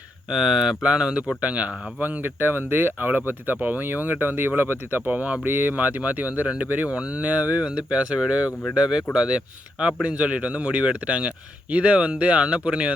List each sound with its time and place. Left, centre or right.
0.3 s speech: centre; by 5.0 s right
5.0 s speech: right